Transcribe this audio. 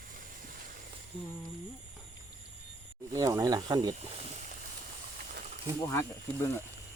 อีกแล้วไหนล่ะขั้นเบ็ด บ่หักอะคิดเบิ่งอะ